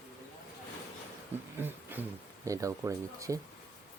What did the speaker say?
এটাও করে নিচ্ছি।